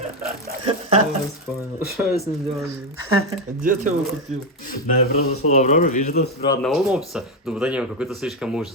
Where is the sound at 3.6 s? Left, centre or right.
Right.